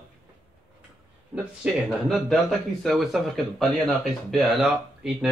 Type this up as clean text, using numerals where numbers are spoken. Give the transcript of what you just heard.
نفس الشيء هنا الدلتا كيساوي صفر، كتبقى لي ناقص b على 2.